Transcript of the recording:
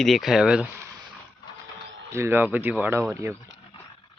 દેખાય હવે તો. જોઈ લો, આ બધી વાડાવાળી.